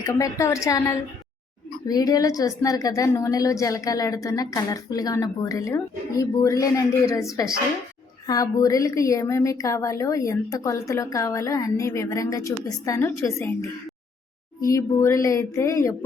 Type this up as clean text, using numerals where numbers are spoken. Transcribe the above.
Welcome back to our channel. వీడియోలో చూస్తున్నారు కదా, నూనెలో జలకాలాడుతున్న కలర్ఫుల్గా ఉన్న బూరెలు. ఈ బూరెలేనండి ఈరోజు స్పెషల్. ఆ బూరెలకు ఏమేమి కావాలో, ఎంత కొలతలో కావాలో అన్నీ వివరంగా చూపిస్తాను, చూసేయండి. ఈ బూరెలు అయితే ఎప్పుడు